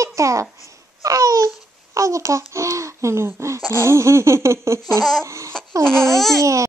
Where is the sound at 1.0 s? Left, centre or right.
Right.